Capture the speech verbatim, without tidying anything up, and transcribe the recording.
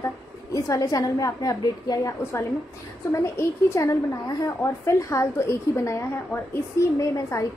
इस वाले चैनल में आपने अपडेट किया या उस वाले में। सो, मैंने एक ही चैनल बनाया है और फिलहाल तो एक ही बनाया है और इसी में मैं सारी।